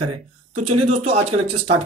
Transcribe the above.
करें। तो चलिए दोस्तों आज का लेक्चर स्टार्ट।